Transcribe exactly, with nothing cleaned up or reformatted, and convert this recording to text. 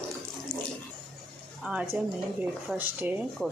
আজ আমি ব্রেকফাস্টে।